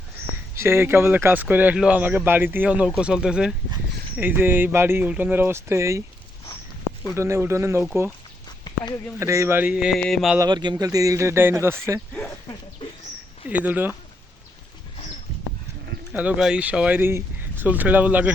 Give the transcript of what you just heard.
সে কেবল কাজ করে আসলো, আমাকে বাড়িতেও নৌকো চলতেছে। এই যে এই বাড়ি উঠোনের অবস্থা, এই উঠোনে উঠোনে নৌকো। আর এই বাড়ি এই মাল আবার গেম খেলতে এই ডাইনে যাচ্ছে এই দুটো। হ্যালো গাইস, সবাইরই চুল ছেড়াবো লাগে।